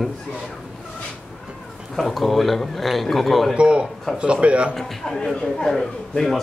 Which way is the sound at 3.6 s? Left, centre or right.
Right.